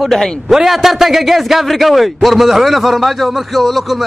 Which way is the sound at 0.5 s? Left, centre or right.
Centre.